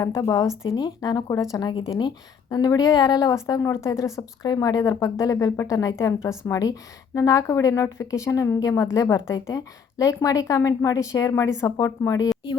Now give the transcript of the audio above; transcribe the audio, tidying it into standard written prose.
ಅಂತ ಭಾವಿಸ್ತೀನಿ. ನಾನು ಕೂಡ ಚೆನ್ನಾಗಿದ್ದೀನಿ. ನನ್ನ ವಿಡಿಯೋ ಯಾರೆಲ್ಲ ಹೊಸ್ದಾಗಿ ನೋಡ್ತಾ ಇದ್ದರೆ ಸಬ್ಸ್ಕ್ರೈಬ್ ಮಾಡಿ, ಅದರ ಪಕ್ಕದಲ್ಲೇ ಬೆಲ್ ಬಟನ್ ಐತೆ, ಅದನ್ನು ಪ್ರೆಸ್ ಮಾಡಿ. ನಾನು ಹಾಕೋ ವಿಡಿಯೋ ನೋಟಿಫಿಕೇಷನ್ ನಿಮಗೆ ಮೊದಲೇ ಬರ್ತೈತೆ. ಲೈಕ್ ಮಾಡಿ, ಕಾಮೆಂಟ್ ಮಾಡಿ, ಶೇರ್ ಮಾಡಿ, ಸಪೋರ್ಟ್ ಮಾಡಿ.